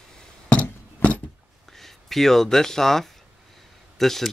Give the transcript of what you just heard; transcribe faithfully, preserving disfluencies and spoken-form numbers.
Peel this off. This is